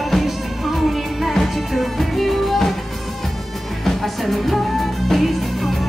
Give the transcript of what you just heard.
Is the only magic that really works. I said love is the